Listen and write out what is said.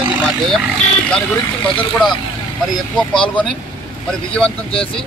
మా ధ్యేయం. దాని గురించి ప్రజలు కూడా మరి ఎక్కువ పాల్గొని మరి విజయవంతం చేసి.